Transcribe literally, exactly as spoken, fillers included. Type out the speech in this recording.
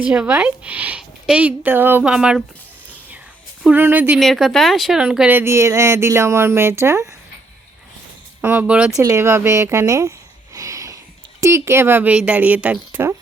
সবাই। এই তো আমার পুরনো দিনের কথা স্মরণ করে দিয়ে দিল আমার মেয়েটা। আমার বড় ছেলে এভাবে এখানে ঠিক এভাবেই দাঁড়িয়ে থাকতো।